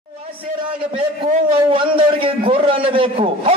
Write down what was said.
ವಾಸಿಯರಾಗಬೇಕು, ಒಂದವರಿಗೆ ಗುರು ಅನ್ನಬೇಕು.